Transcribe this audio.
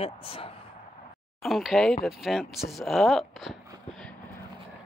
Okay, the fence is up.